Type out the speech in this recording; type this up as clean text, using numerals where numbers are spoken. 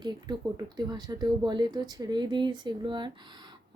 একটু কটূক্তি ভাষাতেও বলে, তো ছেড়েই দিই সেগুলো আর।